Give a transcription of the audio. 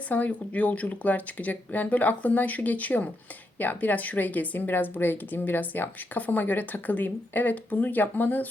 Sana yolculuklar çıkacak. Yani böyle aklından şu geçiyor mu? Ya biraz şurayı gezeyim, biraz buraya gideyim, biraz yapmış. Kafama göre takılayım. Evet, bunu yapmanı